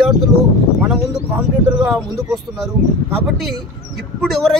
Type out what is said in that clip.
విద్యార్థులు మన ముందు కాంపిటీటర్గా ముందుకు వస్తున్నారు. కాబట్టి ఇప్పుడు ఎవరైతే